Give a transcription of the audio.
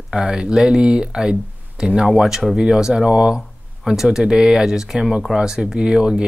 Lately, I did not watch her videos at all until today. I just came across her video again.